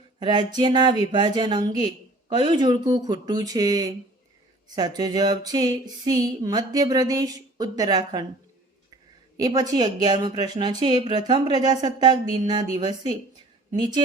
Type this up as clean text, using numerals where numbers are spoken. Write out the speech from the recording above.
રાજ્યના વિભાજન અંગે કયું જોડકું ખોટું છે? સાચો જવાબ છે સી, મધ્યપ્રદેશ, ઉત્તરાખંડ. એ પછી 11મો પ્રશ્ન છે, પ્રથમ પ્રજાસત્તાક દિનના દિવસે નીચે.